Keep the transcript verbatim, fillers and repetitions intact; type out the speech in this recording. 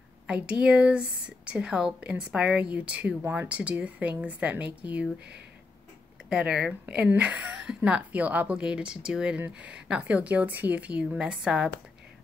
ideas to help inspire you to want to do things that make you better and not feel obligated to do it and not feel guilty if you mess up.